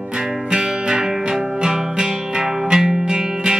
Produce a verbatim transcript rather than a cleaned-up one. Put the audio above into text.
(no speech)